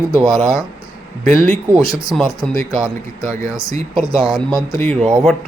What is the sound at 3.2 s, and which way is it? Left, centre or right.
Speech, centre.